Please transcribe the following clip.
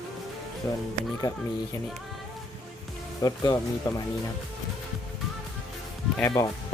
ส่วนอันนี้ก็มีแค่นี้ รถก็มีประมาณนี้นะครับ แอร์บอร์ด